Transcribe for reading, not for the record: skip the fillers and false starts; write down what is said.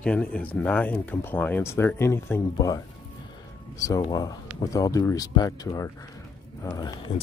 Is not in compliance. They're anything but. So, with all due respect to our